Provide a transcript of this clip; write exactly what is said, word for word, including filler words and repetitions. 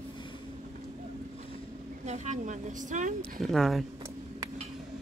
No hangman this time. No.